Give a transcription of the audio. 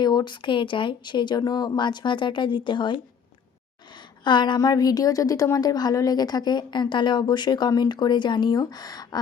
Oats খেয়ে যায়, সেই জন্য মাছ ভাজাটা দিতে হয়। আর আমার ভিডিও যদি তোমাদের ভালো লেগে থাকে তাহলে অবশ্যই কমেন্ট করে জানিও।